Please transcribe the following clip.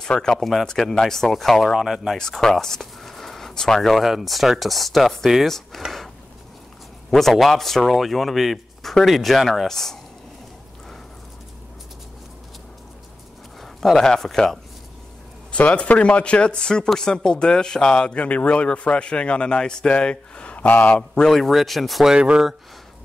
For a couple minutes, get a nice little color on it, nice crust. So we're going to go ahead and start to stuff these. With a lobster roll, you want to be pretty generous. About a half a cup. So that's pretty much it. Super simple dish. It's going to be really refreshing on a nice day. Really rich in flavor.